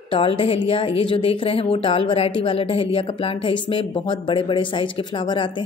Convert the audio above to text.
Toll dahlia, ये जो देख रहे हैं वो टॉल वैरायटी वाला डहेलिया का प्लांट है। इसमें बहुत बड़े बड़े साइज के फ्लावर आते हैं।